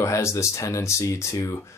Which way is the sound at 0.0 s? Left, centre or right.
Left.